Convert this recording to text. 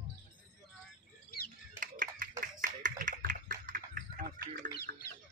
That's the state.